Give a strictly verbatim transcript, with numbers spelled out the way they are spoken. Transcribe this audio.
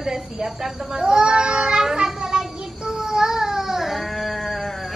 Udah siap kan teman-teman? Satu lagi tuh. Nah.